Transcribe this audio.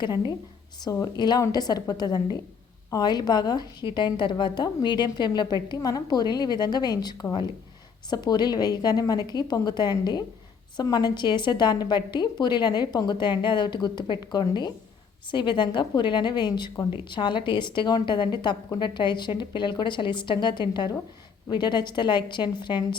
ఓకేనండి. సో ఇలా ఉంటే సరిపోతుందండి. ఆయిల్ బాగా హీట్ అయిన తర్వాత మీడియం ఫ్లేమ్లో పెట్టి మనం పూరీలు ఈ విధంగా వేయించుకోవాలి. సో పూరీలు వేయగానే మనకి పొంగుతాయండి. సో మనం చేసే దాన్ని బట్టి పూరీలు అనేవి పొంగుతాయండి, అదొకటి గుర్తుపెట్టుకోండి. సో ఈ విధంగా పూరీలు అనేవి వేయించుకోండి. చాలా టేస్టీగా ఉంటుందండి, తప్పకుండా ట్రై చేయండి. పిల్లలు కూడా చాలా ఇష్టంగా తింటారు. వీడియో నచ్చితే లైక్ చేయండి ఫ్రెండ్స్.